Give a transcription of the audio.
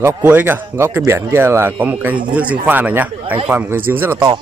Góc cuối kìa, góc cái biển kia là có một cái nước giếng khoan này nhá. Anh khoan một cái giếng rất là to.